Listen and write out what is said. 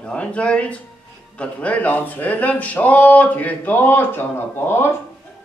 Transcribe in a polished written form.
Այնձայից կտրել անցել եմ շատ երկար ճանապարհ։